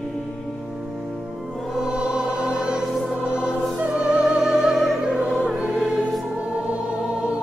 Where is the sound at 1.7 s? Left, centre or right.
Centre.